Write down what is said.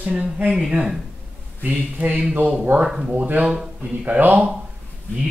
치는 행위는 became the work model이니까요.